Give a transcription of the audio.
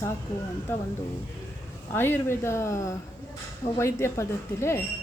ಸಾಕು ಅಂತ ಒಂದು ಆಯುರ್ವೇದ ವೈದ್ಯ ಪದ್ಧತಿಲೇ.